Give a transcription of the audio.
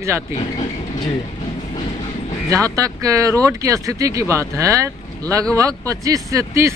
जाती है। जी। जहाँ तक रोड की स्थिति की बात है, लगभग 25 से 30।